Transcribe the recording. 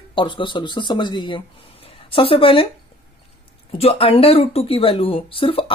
और उसका सोल्यूशन समझ लीजिए। सबसे पहले जो √2 की वैल्यू हो, सिर्फ